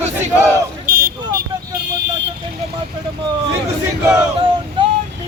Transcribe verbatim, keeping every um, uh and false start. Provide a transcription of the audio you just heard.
సిగ్గు సిగ్గు అంబేద్కర్ బొమ్మలు అసభ్యంగా మాట్లాడము. Down down.